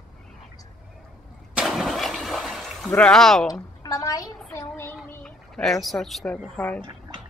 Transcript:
Bravo! Mama, are you filming me? Evo sad ću tebe, hajde.